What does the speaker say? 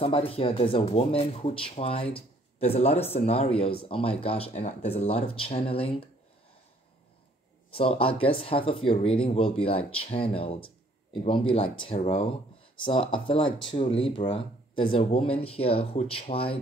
Somebody here, there's a woman who tried. There's a lot of scenarios. Oh my gosh. And there's a lot of channeling. So I guess half of your reading will be like channeled. It won't be like tarot. So I feel like too, Libra, there's a woman here who tried.